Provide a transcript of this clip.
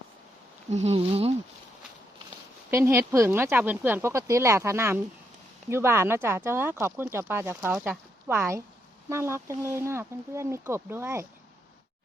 อือหือ เป็นเห็ดผึ่งเนาะจ้ะเพื่อนๆปกติแล้วถ้าน้ำ อยู่บ้านเนาะจ้ะเจ้าขอบคุณเจ้าป่าเจ้าเขาจ้ะหวายน่ารักจังเลยนะเพื่อนๆมีกบด้วย